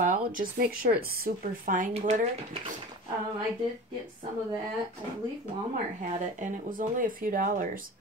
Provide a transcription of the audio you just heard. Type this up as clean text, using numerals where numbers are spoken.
Just make sure it's super fine glitter. I did get some of that. I believe Walmart had it, and it was only a few dollars.